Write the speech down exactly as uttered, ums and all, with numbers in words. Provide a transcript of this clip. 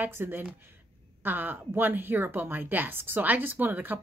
And then uh, one here up on my desk. So I just wanted a couple.